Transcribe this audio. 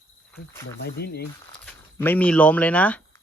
เดี๋ยวใบดินเอง ไม่มีลมเลยนะ